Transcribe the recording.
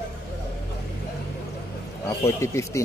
40-15.